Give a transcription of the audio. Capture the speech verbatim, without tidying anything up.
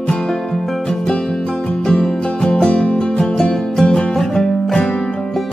(no speech)